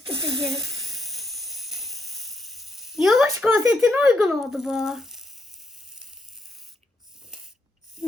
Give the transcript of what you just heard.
Yapacağız. Yavaş konseptine uygun oldu bu.